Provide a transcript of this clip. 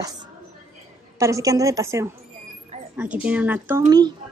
Parece que anda de paseo. Aquí tiene una Tommy.